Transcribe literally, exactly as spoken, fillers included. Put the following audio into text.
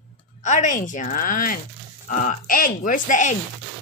Orange. Yan. Oh, egg. Where's the egg?